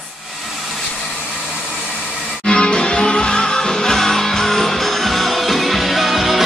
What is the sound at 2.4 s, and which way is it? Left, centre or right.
Music, left.